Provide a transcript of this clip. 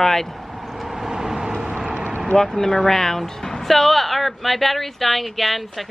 Ride. Walking them around. So my battery's dying again, second